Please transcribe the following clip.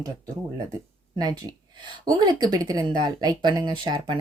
குன்றத்தூர் உள்ளது. நன்றி. உங்களுக்கு பிடித்திருந்தால் லைக் பண்ணுங்க, ஷேர் பண்ணுங்க.